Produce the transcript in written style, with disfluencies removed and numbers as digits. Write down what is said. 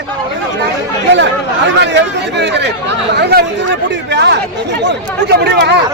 இல்ல, அரசாங்கம் எதுக்கு இருக்கிறேன்? அரசாங்கம் பூட்டிருப்பியா? பூட்ட முடியுமா?